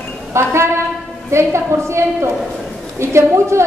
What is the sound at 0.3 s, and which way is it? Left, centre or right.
A woman's voice, right.